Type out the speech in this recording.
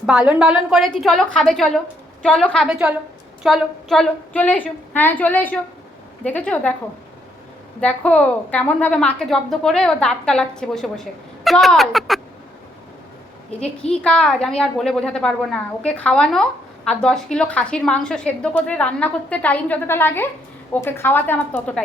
বালন বালন করেছি, চলো খাবে, চলো চলো খাবে, চলো চলো চলো চলে এসো, হ্যাঁ চলে এসো। দেখেছো, দেখো দেখো কেমনভাবে মাকে জব্দ করে ও দাঁত কালাচ্ছে বসে বসে। চল, এই যে কী কাজ আমি আর বলে বোঝাতে পারবো না। ওকে খাওয়ানো আর 10 কিলো খাসির মাংস সেদ্ধ করে রান্না করতে টাইম যতটা লাগে, ওকে খাওয়াতে আমার ততটাই।